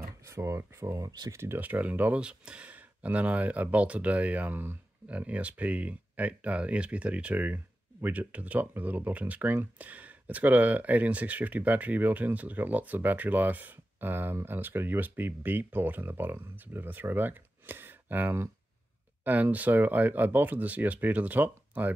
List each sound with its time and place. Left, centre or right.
0.3 s speech: right
1.6 s speech: right